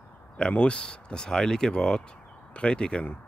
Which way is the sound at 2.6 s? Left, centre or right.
Centre.